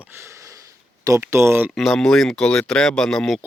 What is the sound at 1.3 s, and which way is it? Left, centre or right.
Speech, right.